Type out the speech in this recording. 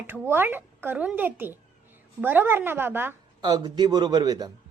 आठवण करून देते. बरोबर ना बाबा? अगदी बरोबर वेदांत.